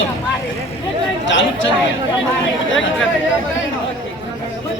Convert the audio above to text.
ચાલુ જ છે ને.